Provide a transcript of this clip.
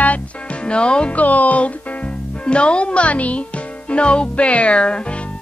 No gold, no money, no bear.